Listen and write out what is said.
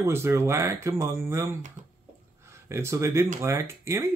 Was there lack among them, and so they didn't lack anything.